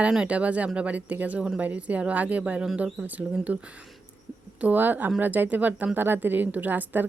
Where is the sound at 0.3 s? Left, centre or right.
Centre.